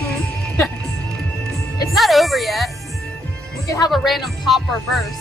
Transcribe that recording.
It's not over yet. We can have a random pop or burst.